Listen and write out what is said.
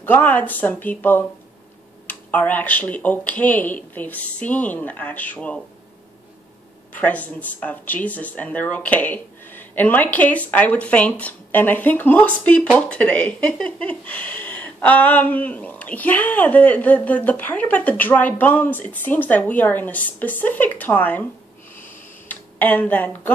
God. Some people are actually okay. They've seen actual presence of Jesus and they're okay. In my case, I would faint, and I think most people today. Yeah, the part about the dry bones, it seems that we are in a specific time and that